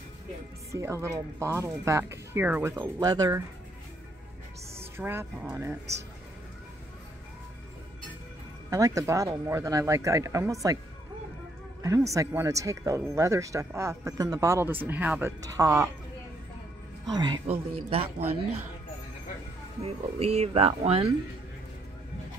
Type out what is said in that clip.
I see a little bottle back here with a leather strap on it. I like the bottle more than I like, I'd almost like want to take the leather stuff off, but then the bottle doesn't have a top. All right, we'll leave that one. We will leave that one.